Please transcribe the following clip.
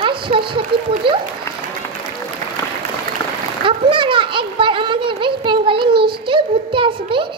আর সরস্বতী পুজো। আপনারা একবার আমাদের ওয়েস্ট বেঙ্গলে নিশ্চয়ই ঘুরতে আসবে।